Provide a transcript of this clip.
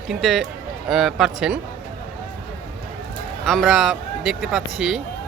কিনতে পারছেন। আমরা দেখতে পাচ্ছি।